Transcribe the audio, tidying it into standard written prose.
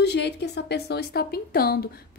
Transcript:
Do jeito que essa pessoa está pintando.